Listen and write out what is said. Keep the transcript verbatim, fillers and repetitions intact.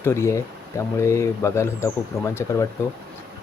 Story आहे, त्यामुळे बघायलासुद्धा खूप रोमांचकर वाटतो.